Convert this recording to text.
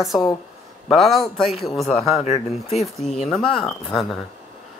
But I don't think it was 150 in a month.